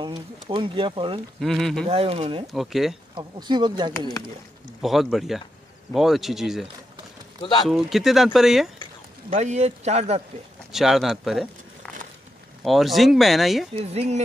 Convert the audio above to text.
Phone किया फ़ौरन, उठाए उन्होंने। ओके। अब उसी वक्त जाके ले लिया। बहुत बढ़िया, बहुत अच्छी चीज़ है। तो कितने दांत पर है ये? भाई ये 4 दांत पे। 4 दांत पर है और जिंक में है ना ये? ये जिंक में।